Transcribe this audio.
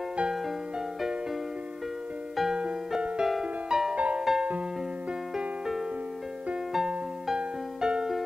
(no speech)